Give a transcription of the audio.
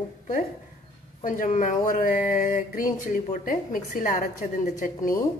உப்பு, கொஞ்சம் ஒரு க்ரீன் சில்லி போட்டு மிக்சியில் அரைச்சது இந்த சட்னி.